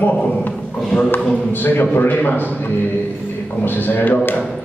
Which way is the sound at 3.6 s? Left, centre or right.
Left.